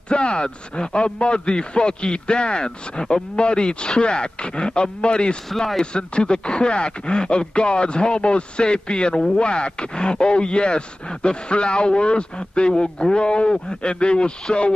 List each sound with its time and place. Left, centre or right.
0.1 s speech: left